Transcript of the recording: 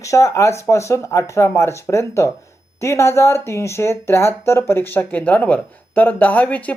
परीक्षा आजपासून 18 मार्चपर्यंत 3373 परीक्षा केंद्रांवर, तर 10वीची.